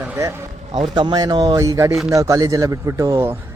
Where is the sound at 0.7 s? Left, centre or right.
Right.